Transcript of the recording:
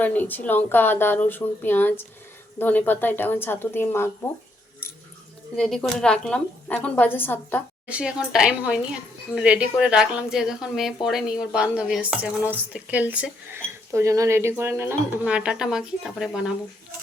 নিয়েছি লঙ্কা, আদা, রসুন, পেঁয়াজ, ধনে পাতা। এটা এখন ছাতু দিয়ে মাখবো। রেডি করে রাখলাম। এখন বাজে 7টা, বেশি এখন টাইম হয়নি। এখন রেডি করে রাখলাম, যেহেতু এখন মেয়ে পড়েনি, ওর বান্ধবী এসছে, এখন ওর সাথে খেলছে, তো ওই জন্য রেডি করে নিলাম। এখন আটাটা মাখি, তারপরে বানাবো।